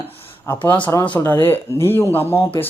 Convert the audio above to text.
அப்போ தான் சரவணன் சொல்கிறாரு, நீ உங்கள் அம்மாவும் பேச.